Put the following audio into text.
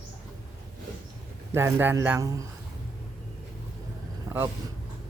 Dahan-dahan lang. Up.